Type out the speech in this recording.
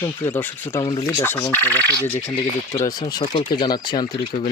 প্রিয় দর্শক শ্রোতা মণ্ডলী, দেশ এবং প্রবাসে যে যেখান থেকে যুক্ত রয়েছেন সকলকে জানাচ্ছি আন্তরিক।